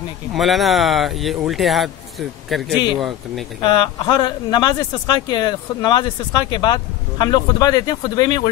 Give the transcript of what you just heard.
मौलाना, ये उल्टे हाथ करके दुआ करने के लिए। और नमाज इस्तिस्क़ा के बाद हम लोग खुतबा देते हैं, खुतबे में।